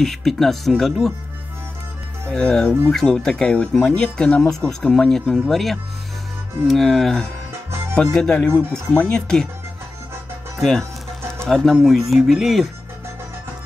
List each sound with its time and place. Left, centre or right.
0.0 s speech: centre
2.3 s speech: centre
10.6 s speech: centre